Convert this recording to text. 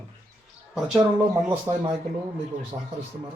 ప్రచారంలో మండల స్థాయి నాయకులు మీకు సహకరిస్తున్నారు?